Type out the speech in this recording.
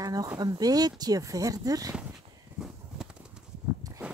Ga nog een beetje verder.